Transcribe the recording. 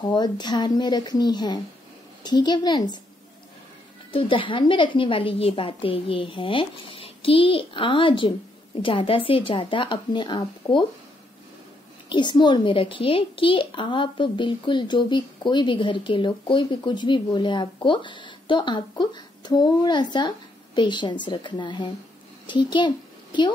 बहुत ध्यान में रखनी है। ठीक है फ्रेंड्स, तो ध्यान में रखने वाली ये बातें ये हैं कि आज ज़्यादा से ज़्यादा अपने आप को इस मोड में रखिए कि आप बिल्कुल जो भी कोई भी घर के लोग कोई भी कुछ भी बोले आपको, तो आपको थोड़ा सा पेशेंस रखना है। ठीक है, क्यों?